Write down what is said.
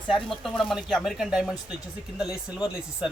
శారీ మొత్తం కూడా మనకి అమెరికన్ డైమండ్స్ తో ఇచ్చేసి కింద Lay's, silver Lay's ఇస్తారు.